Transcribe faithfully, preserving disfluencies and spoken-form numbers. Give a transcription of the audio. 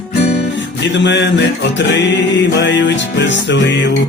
Від мене отримають пестливу.